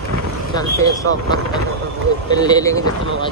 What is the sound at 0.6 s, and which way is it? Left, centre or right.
Speech, centre.